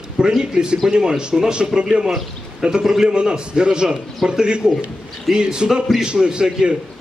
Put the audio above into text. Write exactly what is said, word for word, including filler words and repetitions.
Прониклись и понимают, что наша проблема – это проблема нас, горожан, портовиков. И сюда пришли всякие.